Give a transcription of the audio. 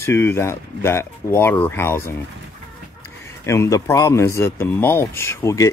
To that water housing. And the problem is that the mulch will get